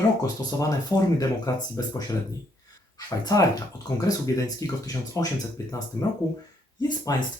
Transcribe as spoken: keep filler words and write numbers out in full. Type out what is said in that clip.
Szeroko stosowane formy demokracji bezpośredniej. Szwajcaria od Kongresu Wiedeńskiego w tysiąc osiemset piętnastym roku jest państwem.